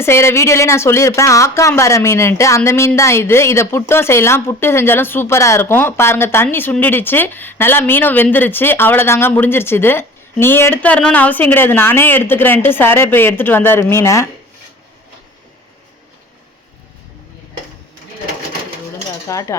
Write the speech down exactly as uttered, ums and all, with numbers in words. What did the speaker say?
செய்கிற வீடியோலேயே நான் சொல்லியிருப்பேன் ஆக்காம்பாறை மீனுன்ட்டு. அந்த மீன் தான் இது. இதை புட்டும் செய்யலாம், புட்டு செஞ்சாலும் சூப்பராக இருக்கும். பாருங்கள், தண்ணி சுண்டிடுச்சு, நல்லா மீனும் வெந்துருச்சு. அவ்வளோதாங்க, முடிஞ்சிருச்சு இது. நீ எடுத்து தரணும்னு அவசியம் கிடையாது, நானே எடுத்துக்கிறேன்ட்டு சாரே போய் எடுத்துகிட்டு வந்தார் மீனை. ஒழுங்கா காட்டு.